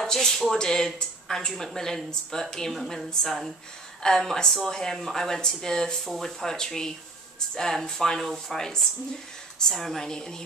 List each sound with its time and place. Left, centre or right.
0.0 s speech: centre
6.0 s speech: centre
6.4 s speech: centre